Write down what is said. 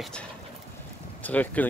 Terug kunnen.